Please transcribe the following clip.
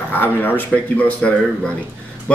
I mean, I respect you most out of everybody.